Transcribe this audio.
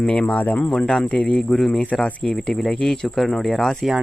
மே மாதம் 1ஆம் தேதி குரு மேசராசியை விட்டு விலகி சுக்கிரனுடைய ராசியான